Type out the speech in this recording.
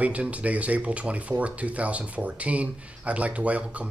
Covington. Today is April 24th, 2014. I'd like to welcome